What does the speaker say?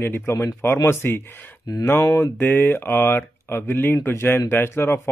Diploma in Pharmacy. Now they are willing to join Bachelor of